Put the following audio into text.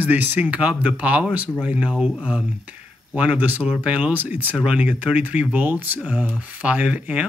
They sync up the power. So right now, one of the solar panels, it's running at 33 volts, 5 amp.